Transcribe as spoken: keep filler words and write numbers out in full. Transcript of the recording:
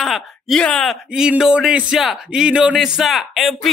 Ya, Indonesia, Indonesia, epic.